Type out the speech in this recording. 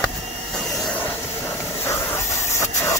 (no speech)